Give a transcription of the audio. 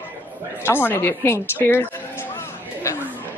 I want to do pink here.